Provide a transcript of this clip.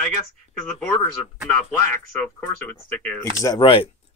I guess because the borders are not black, so of course it would stick out. Exactly right.